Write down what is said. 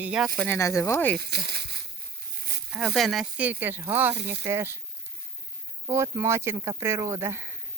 Як вони називаються, але настільки ж гарні теж. От матінка природа.